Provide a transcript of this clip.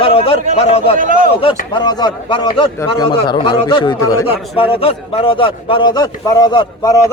12,000, 12,000, 12,000, 12,000, 12,000। এটা আর কি আমার ধারণা, আরো বেশি হইতে পারে। 12,000, 12,000, 12,000, 12,000, 12,000।